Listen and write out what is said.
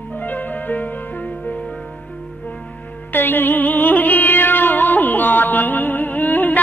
Tình yêu ngọt.